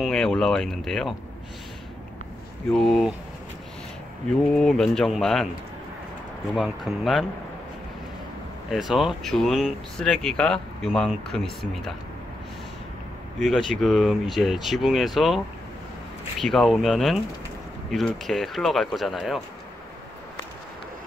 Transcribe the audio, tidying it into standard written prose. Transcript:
올라와 있는데요. 요 면적만 요만큼만 해서 주운 쓰레기가 요만큼 있습니다. 여기가 지금 이제 지붕에서 비가 오면은 이렇게 흘러갈 거잖아요.